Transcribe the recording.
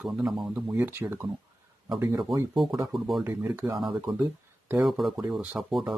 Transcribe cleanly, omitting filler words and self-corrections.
வந்து நம்ம வந்து முயற்சி எடுக்கணும். அப்படிங்கிறப்போ இப்போது கூட ஃபுட்பால் டீம் இருக்குது. ஆனால் அதுக்கு வந்து தேவைப்படக்கூடிய ஒரு சப்போர்ட்டாக.